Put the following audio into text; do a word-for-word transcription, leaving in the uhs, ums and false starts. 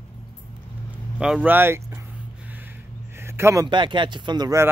All right. Coming back at you from the Red